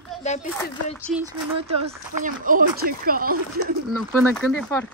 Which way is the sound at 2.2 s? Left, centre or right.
Right.